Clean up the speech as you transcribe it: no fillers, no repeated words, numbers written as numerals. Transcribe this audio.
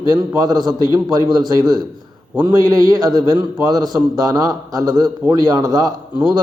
வெண் பாதரசத்தையும் பறிமுதல் செய்து உண்மையிலேயே அது வெண் பாதரசம் தானா அல்லது போலியானதா, நூதன.